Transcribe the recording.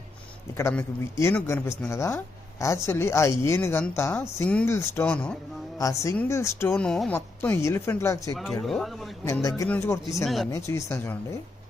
ఇక్కడ మీకు ఏనుగు కనిపిస్తుంది కదా, యాక్చువల్లీ ఆ ఏనుగంతా సింగిల్ స్టోను. ఆ సింగిల్ స్టోను మొత్తం ఎలిఫెంట్ లాగా చెక్కాడు. నేను దగ్గర నుంచి కూడా తీసాను, దాన్ని చూపిస్తాను చూడండి.